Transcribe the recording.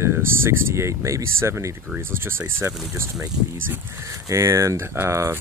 Is 68, maybe 70 degrees. Let's just say 70 just to make it easy. And